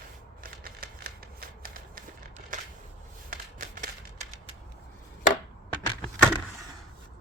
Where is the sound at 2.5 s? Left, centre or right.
Right.